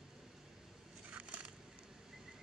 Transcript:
(no speech)